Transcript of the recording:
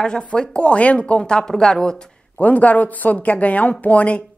Já foi correndo contar pro garoto. Quando o garoto soube que ia ganhar um pônei,